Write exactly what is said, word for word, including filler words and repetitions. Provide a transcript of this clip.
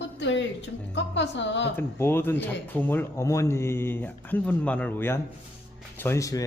꽃들 좀 네. 꺾어서 하여튼 모든 예. 작품을 어머니 한 분만을 위한 전시회.